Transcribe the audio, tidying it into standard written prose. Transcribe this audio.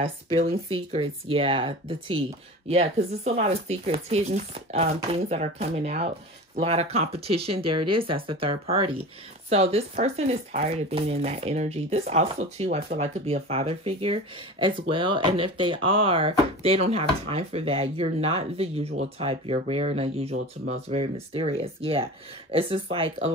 Spilling secrets. Yeah, the tea. Yeah, because there's a lot of secrets, hidden things that are coming out. A lot of competition. There it is. That's the third party. So this person is tired of being in that energy. This also, too, I feel like could be a father figure as well. And if they are, they don't have time for that. You're not the usual type. You're rare and unusual to most. Very mysterious. Yeah. It's just like a